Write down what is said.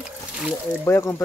Voy a comprar.